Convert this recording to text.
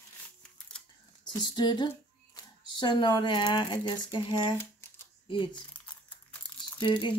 Til støtte. Så når det er, at jeg skal have et stykke.